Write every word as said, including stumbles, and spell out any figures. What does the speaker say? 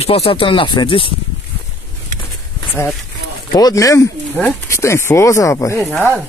Os postos estão ali na frente, isso? Certo. Pode mesmo? Hã? Isso tem força, rapaz. Tem nada.